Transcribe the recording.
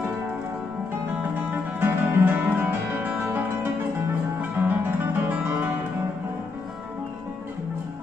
(no speech)